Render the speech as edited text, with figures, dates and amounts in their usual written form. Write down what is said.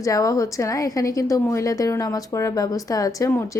যাওয়া হচ্ছে না। এখানে কিন্তু মহিলাদেরও নামাজ পড়ার ব্যবস্থা আছে। মসজিদ।